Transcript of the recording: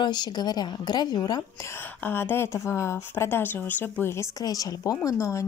Проще говоря, гравюра. До этого в продаже уже были скретч-альбомы, но